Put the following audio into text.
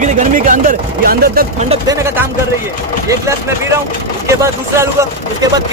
गर्मी के अंदर ये अंदर तक ठंडक देने का काम कर रही है। एक गिलास मैं पी रहा हूँ, उसके बाद दूसरा लूंगा, उसके बाद।